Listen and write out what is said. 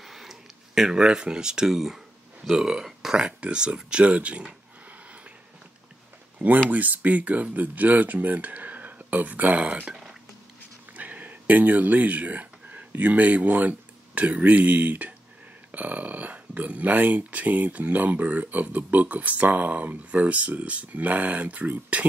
In reference to the practice of judging, when we speak of the judgment of God, in your leisure, you may want to read the 19th number of the book of Psalms, verses 9 through 10.